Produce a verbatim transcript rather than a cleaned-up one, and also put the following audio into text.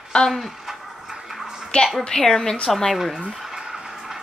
Um, get repairments on my room.